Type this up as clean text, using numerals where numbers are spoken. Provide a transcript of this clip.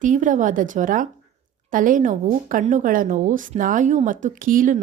ತೀವ್ರವಾದ ಜ್ವರ, ತಲೆನೋವು, ಕಣ್ಣುಗಳ ನೋವು, ಸ್ನಾಯು ಮತ್ತು ಕೀಲು.